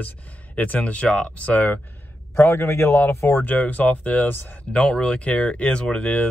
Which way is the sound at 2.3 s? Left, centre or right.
Left.